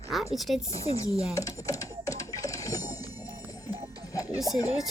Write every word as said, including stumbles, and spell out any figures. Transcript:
Ha, ücretsiz hediye. Bir sürü.